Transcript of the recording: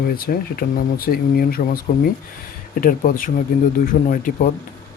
হয়েছে, সেটার নাম হচ্ছে ইউনিয়ন সমাজকর্মী। এটার পদ সংখ্যা কিন্তু 209টি পদ।